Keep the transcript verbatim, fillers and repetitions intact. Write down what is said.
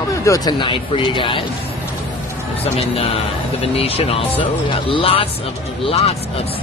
I'm gonna do it tonight for you guys. There's some in uh, the Venetian also. We got lots of, lots of